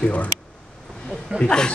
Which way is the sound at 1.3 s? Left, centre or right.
Centre.